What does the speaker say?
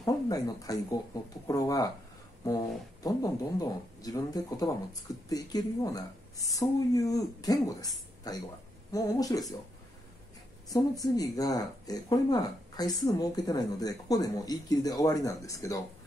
本来のタイ語のところはもうどんどんどんどん自分で言葉も作っていけるような、そういう言語です。タイ語はもう面白いですよ。その次が、これまあ回数設けてないので、ここでもう言い切りで終わりなんですけど。